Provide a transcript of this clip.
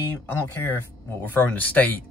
I don't care if, well, referring to state.